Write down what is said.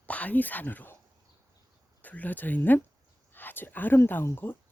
바위산으로 둘러져 있는 아주 아름다운 곳.